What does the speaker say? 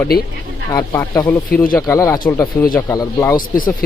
Body, আর পাটটা হলো ফিরোজা colour, আঁচলটা ফিরোজা কালার, ব্লাউজ পিসও।